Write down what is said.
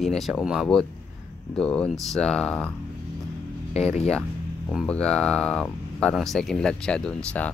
Na siya umabot doon sa area. Kumbaga parang second lot siya doon sa